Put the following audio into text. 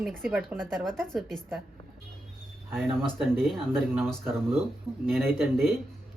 Mixie పట్టుకున్న తర్వాత చూపిస్తా. హాయ్, నమస్తే అండి, అందరికి నమస్కారములు. నేనైతే అండి